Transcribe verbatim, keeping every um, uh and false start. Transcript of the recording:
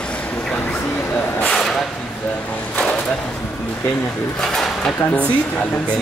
You can see uh, uh, that is uh, Mount, uh, that is Lukenya Hill. I can see it, I can see.